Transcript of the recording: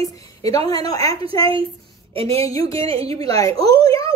It don't have no aftertaste. And then you get it and you be like, oh, y'all.